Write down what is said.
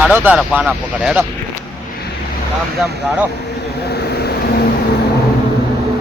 કાઢો તારા પાના પકડે, હેડો. કામ જામ કાઢો, બીજું હું.